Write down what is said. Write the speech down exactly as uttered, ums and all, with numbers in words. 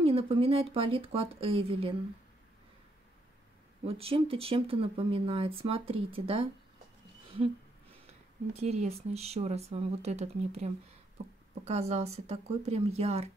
Мне напоминает палетку от Эвелин. Вот чем-то, чем-то напоминает. Смотрите, да? Интересно, еще раз вам. Вот этот мне прям показался такой прям яркий.